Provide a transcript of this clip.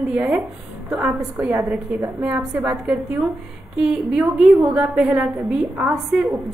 दिया है, तो आप इसको याद रखिएगा। मैं आपसे बात करती हूँ कि वियोगी होगा पहला कवि आस से।